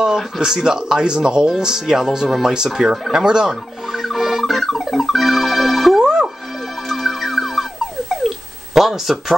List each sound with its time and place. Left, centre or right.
0.0 s speech: right
2.9 s speech: centre
3.4 s music: centre
5.9 s music: centre
6.9 s music: centre
8.7 s speech: centre